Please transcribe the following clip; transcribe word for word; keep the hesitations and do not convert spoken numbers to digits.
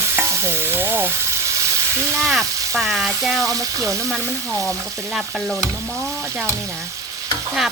โอ้โห ลาบป่าเจ้าเอามาเกี่ยวน้ำมันมันหอมก็เป็นลาบปลาลนหม้อๆเจ้านี่นะ ลาบ